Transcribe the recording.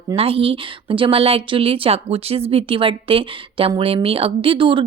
नाही. म्हणजे मला ॲक्च्युली चाकूचीच भीती वाटते, त्यामुळे मी अगदी दूर.